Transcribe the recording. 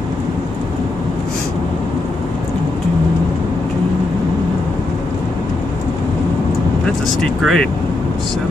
That's a steep grade.